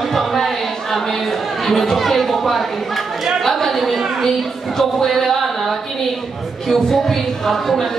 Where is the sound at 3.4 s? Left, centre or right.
Centre.